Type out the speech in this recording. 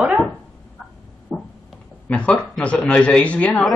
¿Ahora? ¿Mejor? ¿Nos oís bien ahora?